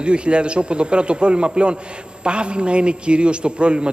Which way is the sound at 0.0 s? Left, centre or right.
Right.